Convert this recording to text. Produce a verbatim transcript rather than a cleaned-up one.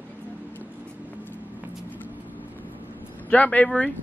Jump, Avery.